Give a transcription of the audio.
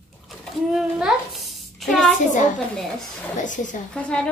Let's try to open this. What scissor? Because I don't.